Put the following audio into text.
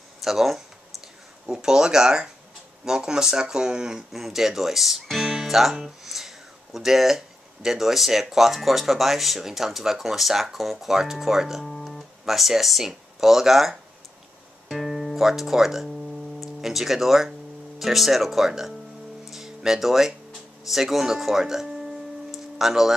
Tá bom? O polegar, vamos começar com um D2, tá? O D2 é 4 cordas para baixo, então tu vai começar com o quarto corda. Vai ser assim: polegar, quarto corda. Indicador, terceiro corda. Medoi, segundo corda. Anelar.